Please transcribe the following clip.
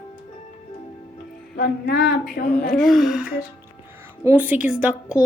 Lan ne yapıyorum ben, şurayı kır. 18 dakika.